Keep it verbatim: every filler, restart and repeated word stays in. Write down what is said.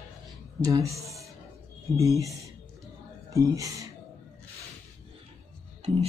दस, बीस, तीस, तीस।